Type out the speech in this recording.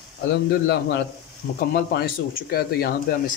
अल्हम्दुलिल्लाह हमारा मुकम्मल पानी सूख चुका है। तो यहाँ पे हम।